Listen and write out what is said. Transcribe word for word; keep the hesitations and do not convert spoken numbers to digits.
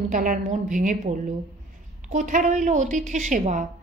শকুন্তলার মন ভেঙে পড়ল। কোথা রইল অতিথি সেবা?